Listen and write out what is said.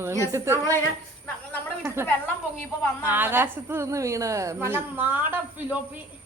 നമ്മുടെ വീട്ടിൽ വെള്ളം പൊങ്ങിയപ്പോ വന്ന ആകാശത്ത് നിന്ന് വീണ നല്ല നാടൻ ഫിലോപ്പി.